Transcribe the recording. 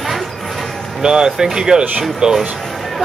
No, I think you gotta shoot those.